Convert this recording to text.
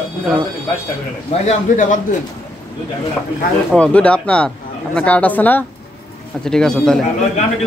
ও দুইটা আপনার কার্ড আছে না? আচ্ছা ঠিক আছে তাহলে।